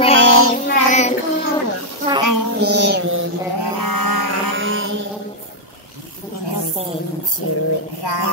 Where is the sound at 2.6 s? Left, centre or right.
Right.